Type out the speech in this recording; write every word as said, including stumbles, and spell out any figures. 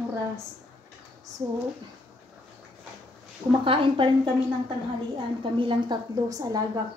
Oras. So, kumakain pa rin kami ng tanghalian. Kami lang tatlo sa alaga.